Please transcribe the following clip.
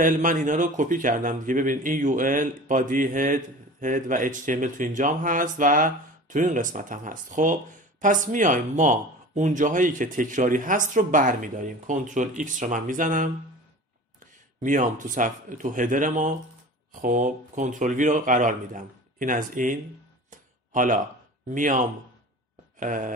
من اینا رو کپی کردم دیگه. ببین، این UL، body، head، head و HTML تو اینجا هم هست و تو این قسمت هم هست. خب، پس میایم ما اون جاهایی که تکراری هست رو برمیداریم. Control X رو من می‌زنم، میام تو header ما. خب، Control V رو قرار می‌دم. این از این. حالا میام.